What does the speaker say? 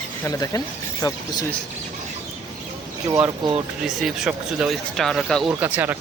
এখানে দেখেন সব কিছু QR code, receive সব কিছু দেওয়া, স্টার ওর কাছে আর।